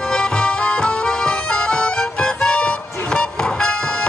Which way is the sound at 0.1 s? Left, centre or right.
Centre.